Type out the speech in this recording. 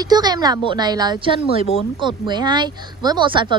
Kích thước em làm bộ này là chân 14 cột 12. Với bộ sản phẩm.